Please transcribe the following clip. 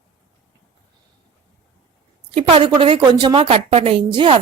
இப்போ அது கூடவே கொஞ்சமாக கட் பண்ண இஞ்சி.